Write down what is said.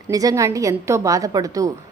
నిజంగా అండి ఎంతో బాధపడుతూ.